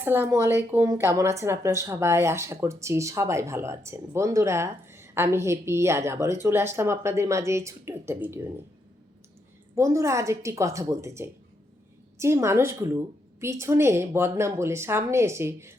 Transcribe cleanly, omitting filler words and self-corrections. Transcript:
আসসালামু আলাইকুম, কেমন আছেন আপনারা সবাই? আশা করছি সবাই ভালো আছেন। বন্ধুরা, আমি হ্যাপি, আজ আবারও চলে আসলাম আপনাদের মাঝে ছোট্ট একটা ভিডিও নিয়ে। বন্ধুরা, আজ একটি কথা বলতে চাই। যে মানুষগুলো পিছনে বদনাম বলে সামনে এসে